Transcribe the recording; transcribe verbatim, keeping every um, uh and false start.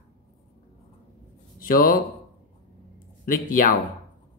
Số lít dầu.